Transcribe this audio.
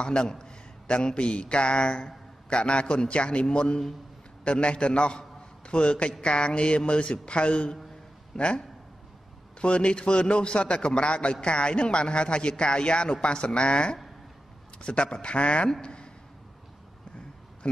ហ្នឹង តាំងពីការកណាគុណចាស់និមន្តទៅនេះទៅណោះ ធ្វើកិច្ចការងារ មើលសិភៅណា ធ្វើនេះធ្វើនោះ សុទ្ធតែកម្រើកដោយកាយហ្នឹង បានហៅថាជាកាយានុបស្សនាសតិប្បដ្ឋាន។